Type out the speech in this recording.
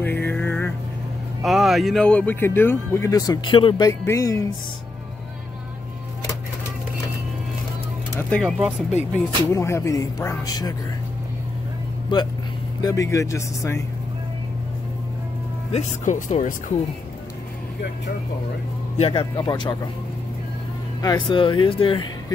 Where? You know what we can do? We can do some killer baked beans. I think I brought some baked beans too. We don't have any brown sugar, but they'll be good just the same. This store is cool. You got charcoal, right? Yeah, I brought charcoal. All right, so here's their.